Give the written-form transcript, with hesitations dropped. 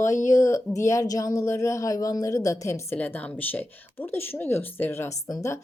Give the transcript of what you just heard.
Doğayı, diğer canlıları, hayvanları da temsil eden bir şey. Burada şunu gösterir aslında.